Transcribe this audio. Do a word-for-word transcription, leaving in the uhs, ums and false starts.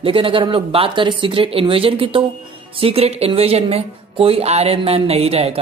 लेकिन अगर हम लोग बात करें सीक्रेट इन्वेजन की, तो सीक्रेट इन्वेजन में कोई आयरन मैन नहीं रहेगा।